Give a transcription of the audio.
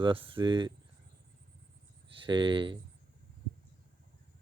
যাচ্ছি সেই।